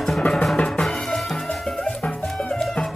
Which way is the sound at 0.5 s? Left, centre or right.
Left.